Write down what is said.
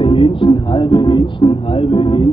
Hähnchen, halbe Hähnchen, halbe Hähnchen.